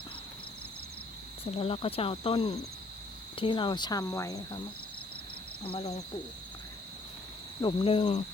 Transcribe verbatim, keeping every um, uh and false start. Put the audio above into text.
เสร็จแล้วเราก็จะเอาต้น ที่เราชำไว้นะคะ เอามาลงปลูก หลุมหนึ่ง